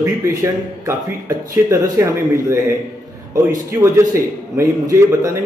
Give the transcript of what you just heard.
सभी पेशेंट काफ़ी अच्छे तरह से हमें मिल रहे हैं और इसकी वजह से मुझे ये बताने।